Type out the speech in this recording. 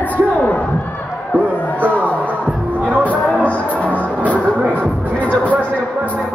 Let's go! You know what that is? It means a pressing.